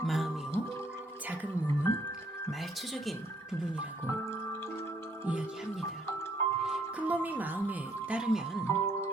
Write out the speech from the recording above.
마음이요, 작은 몸은 말초적인 부분이라고 이야기합니다. 큰 몸이 마음에 따르면